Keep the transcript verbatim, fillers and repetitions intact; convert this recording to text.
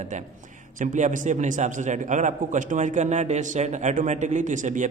जाता है। सिंपली आप इसे अपने हिसाब से सेट, अगर आपको कस्टमाइज करना है date set automatically तो इसे भी आप।